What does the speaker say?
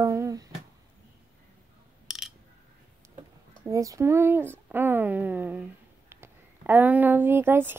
This one's, I don't know if you guys